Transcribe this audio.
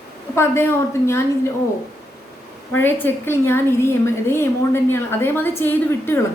അപ്പോൾ അദ്ദേഹം ഓർത്തു, ഞാൻ ഇതിന് പഴയ ചെക്കിൽ ഞാൻ ഇതേ എമൗണ്ട് തന്നെയാണ് അതേമാതിരി ചെയ്ത് വിട്ട് കളഞ്ഞു.